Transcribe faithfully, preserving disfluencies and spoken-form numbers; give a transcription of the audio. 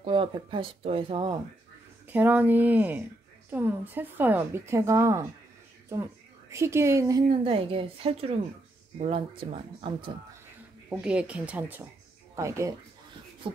고요. 백팔십 도에서 계란이 좀 샜어요. 밑에가 좀 휘긴 했는데 이게 셀 줄은 몰랐지만 아무튼 보기에 괜찮죠. 그러니까 이게.